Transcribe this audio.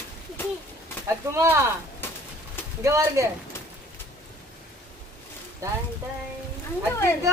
அக்குமா, இங்க பாருங்க. Time time. அக்கு.